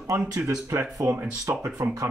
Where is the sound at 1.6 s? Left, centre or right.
Right.